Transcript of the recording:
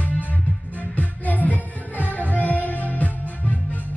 Let's dance the night away.